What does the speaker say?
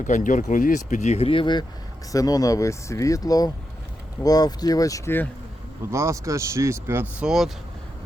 Кондьор, круїз, підігріви, ксенонове світло у автівочки. Будь ласка, 6500.